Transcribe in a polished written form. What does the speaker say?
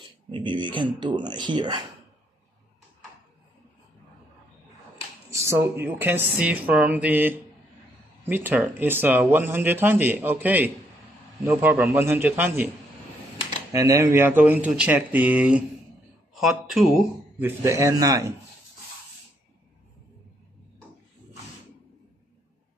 Maybe we can do like here. So you can see from the meter it's 120. Okay, no problem, 120. And then we are going to check the hot 2 with the N9.